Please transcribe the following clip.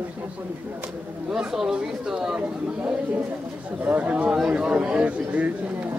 Non so, l'ho visto. Guarda che nuovi questi qui.